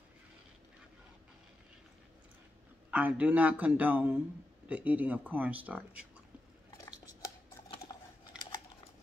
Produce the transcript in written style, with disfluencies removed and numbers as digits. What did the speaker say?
I do not condone the eating of cornstarch.